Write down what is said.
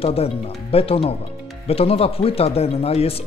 Denna, betonowa. Betonowa płyta denna jest